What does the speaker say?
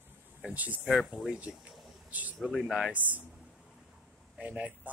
And she's paraplegic. She's really nice. And I thought.